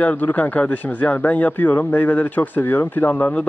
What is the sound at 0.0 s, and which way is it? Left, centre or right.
A man's voice, left.